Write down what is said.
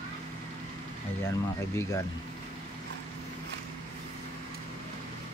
Ayan mga kaibigan.